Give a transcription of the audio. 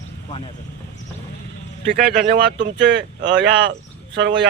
पाण्याचं. ठीक आहे, धन्यवाद तुमचे या सर्व या.